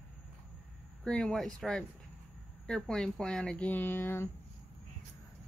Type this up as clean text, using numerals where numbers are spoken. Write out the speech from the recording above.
Green and white striped airplane plant again.